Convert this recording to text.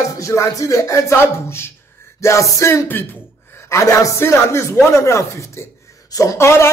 Vigilante, they enter bush, they are seeing people, and they have seen at least 115. Some other.